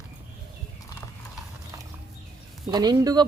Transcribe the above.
ఇంకా నిండుగా.